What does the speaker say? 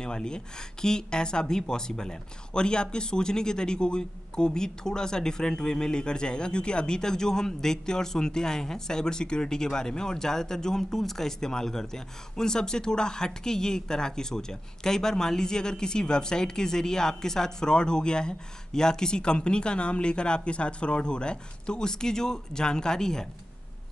वाली है कि ऐसा भी पॉसिबल है। और ये आपके सोचने के तरीकों को भी थोड़ा सा डिफरेंट वे में लेकर जाएगा, क्योंकि अभी तक जो हम देखते और सुनते आए हैं साइबर सिक्योरिटी के बारे में और ज़्यादातर जो हम टूल्स का इस्तेमाल करते हैं उन सबसे थोड़ा हटके ये एक तरह की सोच है। कई बार मान लीजिए अगर किसी वेबसाइट के ज़रिए आपके साथ फ्रॉड हो गया है या किसी कंपनी का नाम लेकर आपके साथ फ्रॉड हो रहा है, तो उसकी जो जानकारी है